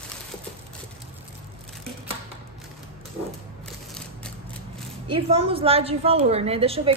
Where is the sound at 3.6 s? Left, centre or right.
Centre.